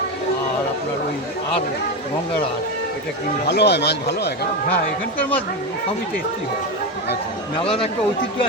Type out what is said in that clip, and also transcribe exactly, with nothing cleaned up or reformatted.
আর আপনার ওই আর গঙ্গার আর এটা কিনলাম। ভালো হয় মাছ, ভালো হয় এখানে? হ্যাঁ, এখানকার মাছ সবই টেস্টি হয়। আচ্ছা। মেলার একটা ঐতিহ্য।